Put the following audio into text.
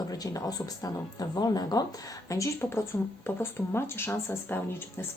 Dobry dzień dla osób stanu wolnego. A dziś po prostu macie szansę spełnić